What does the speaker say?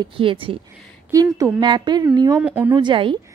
দেখিয়েছি, কিন্তু ম্যাপের নিয়ম অনুযায়ী।